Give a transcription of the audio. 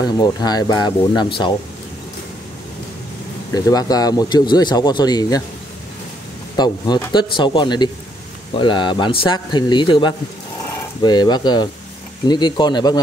1 2 3 4 5 6. Để cho bác 1,5 triệu 6 con Sony nhá. Tổng tất 6 con này đi. Gọi là bán xác thanh lý cho các bác. Về bác những cái con này bác.